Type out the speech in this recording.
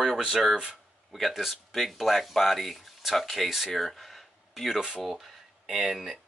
Royal Reserve, we got this big black body tuck case here, beautiful, and